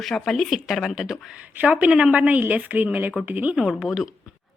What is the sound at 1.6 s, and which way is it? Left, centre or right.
A woman's voice, right.